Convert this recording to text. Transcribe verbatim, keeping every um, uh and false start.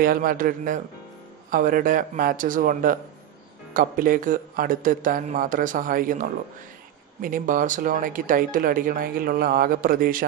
Real മാഡ്രിഡിന് അവരുടെ matches കൊണ്ട് കപ്പിലേക്ക് അടുത്തെത്താൻ മാത്രമേ സഹായിക്കുന്നുള്ളൂ. ഇനി ബാർസലോണയ്ക്ക് ടൈറ്റിൽ അടിക്കണമെങ്കിലുള്ള ആകെ പ്രതീക്ഷ.